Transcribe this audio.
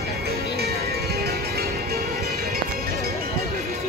(no speech)